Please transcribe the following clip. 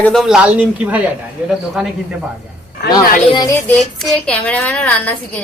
একদম লাল নিমকি ভাজাটা, যেটা দোকানে কিনতে পাওয়া যায়। আর দাঁড়িয়ে দাঁড়িয়ে দেখছে, ক্যামেরাম্যানও রান্না শিখে।